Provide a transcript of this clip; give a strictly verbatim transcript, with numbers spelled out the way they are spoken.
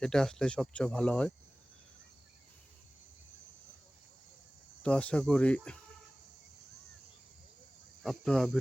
এটা আসলে সবচেয়ে ভালো হয়। তো আশা করি আপনারা।